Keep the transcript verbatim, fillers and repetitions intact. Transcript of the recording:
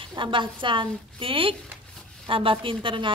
Tambah cantik, tambah pinter.